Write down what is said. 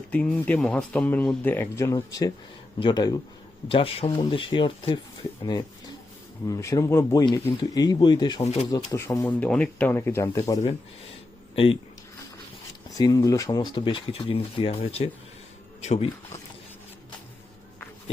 তিনটে মহাস্তম্ভের মধ্যে একজন হচ্ছে জটায়ু, যার সম্বন্ধে সে অর্থে মানে সেরকম কোনো বই নেই, কিন্তু এই বইতে সন্তোষ দত্ত সম্বন্ধে অনেকটা অনেকে জানতে পারবেন। এই সিনগুলো সমস্ত বেশ কিছু জিনিস দেওয়া হয়েছে, ছবি।